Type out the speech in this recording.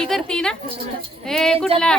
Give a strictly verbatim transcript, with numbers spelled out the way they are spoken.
करती ना. ए कुठला?